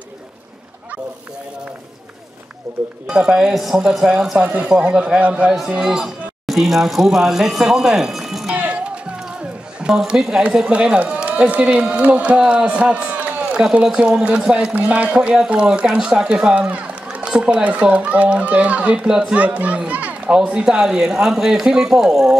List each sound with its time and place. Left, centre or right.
3.1 s speech: centre
5.7 s speech: centre
8.5 s music: centre
9.8 s a man's voice: centre